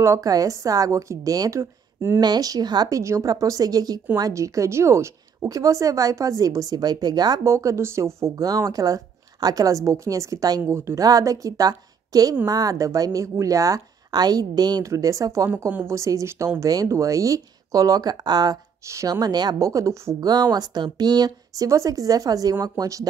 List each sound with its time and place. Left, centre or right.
0.2 s a woman's voice: right
1.6 s speech: right
2.1 s speech: right
3.0 s a woman's voice: right
7.4 s a woman's voice: right
14.8 s a woman's voice: right
18.9 s a woman's voice: right
19.7 s a woman's voice: right
20.2 s speech: right
21.6 s a woman's voice: right